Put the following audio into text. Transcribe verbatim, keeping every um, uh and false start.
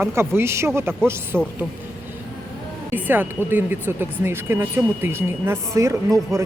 Вищого також сорту. п'ятдесят один відсоток знижки на цьому тижні на сир Новгород.